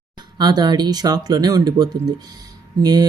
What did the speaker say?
ఆ దాడి షాక్లోనే ఉండిపోతుంది.